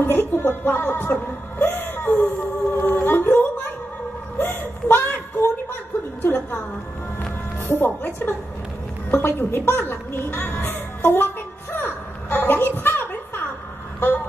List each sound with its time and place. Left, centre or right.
0.0 s speech: left
1.6 s humming: left
4.4 s a sound: left
7.6 s speech: left
9.1 s music: left
13.9 s a sound: left